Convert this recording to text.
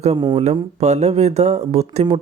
മൂലം പലവിധ ബുദ്ധിമുട്ട്.